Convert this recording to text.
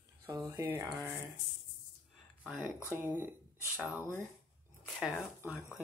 So here are my clean shower cap, my clean.